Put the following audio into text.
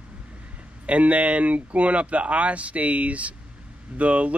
And then going up the eye stays, the